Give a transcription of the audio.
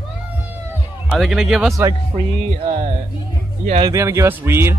Are they going to give us like free, yeah, are they going to give us weed?